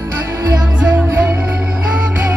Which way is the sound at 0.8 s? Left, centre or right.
Right.